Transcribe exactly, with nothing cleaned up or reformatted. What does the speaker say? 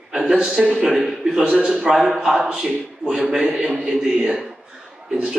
And that's typically because that's a private partnership we have made in, in the, uh, in the.